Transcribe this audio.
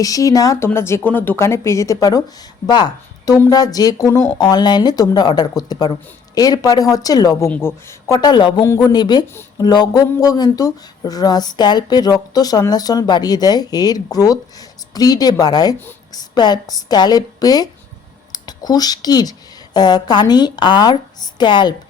বেশি না, তোমরা যে কোনো দোকানে পেয়ে যেতে পারো বা তোমরা যে কোনো অনলাইনে তোমরা অর্ডার করতে পারো। এরপরে হচ্ছে লবঙ্গ। কটা লবঙ্গ নেবে। লবঙ্গ কিন্তু স্ক্যাল্পের রক্ত সঞ্চালন বাড়িয়ে দেয়, হেয়ার গ্রোথ স্পিডে বাড়ায়, স্ক্যাল্পে খুশকির কানি আর স্ক্যাল্প।